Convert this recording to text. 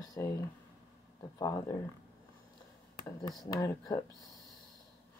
Say the father of this Knight of Cups.